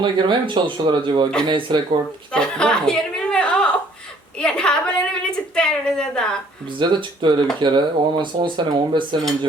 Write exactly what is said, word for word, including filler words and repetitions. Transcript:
Girmeye mi çalışıyorlar acaba? Guinness Rekor kitapları mı? Hayır, bilmiyorum ama yani haberleri bile çıktı Endonezya'da. Bizde de çıktı öyle bir kere. on, on sene mi on beş sene önce.